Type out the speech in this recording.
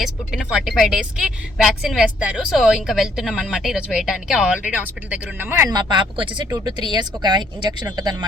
పుట్టిన 45 డేస్కి వ్యాక్సిన్ వేస్తారు. సో ఇంకా వెళ్తున్నాం అనమాట ఈరోజు వేయడానికి. ఆల్రెడీ హాస్పిటల్ దగ్గర ఉన్నాము. అండ్ మా పాపకు వచ్చేసి 2 to 3 years ఒక ఇంజక్షన్ ఉంటుంది అనమాట.